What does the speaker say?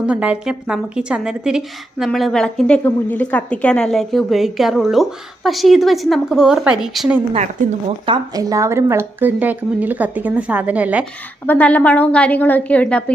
തോന്നുന്നുണ്ടായിരിക്കും. അപ്പം നമുക്ക് ഈ ചന്ദനത്തിരി നമ്മൾ വിളക്കിന്റെയൊക്കെ മുന്നിൽ കത്തിക്കാനല്ലേക്ക് ഉപയോഗിക്കാറുള്ളൂ. പക്ഷേ ഇത് വെച്ച് നമുക്ക് വേറെ പരീക്ഷണം ഇന്ന് നടത്തി നോക്കാം. എല്ലാവരും വിളക്കിന്റെയൊക്കെ മുന്നിൽ കത്തിക്കുന്ന സാധനമല്ലേ, അപ്പം നല്ല മണവും കാര്യങ്ങളൊക്കെ ഉണ്ട്. അപ്പോൾ.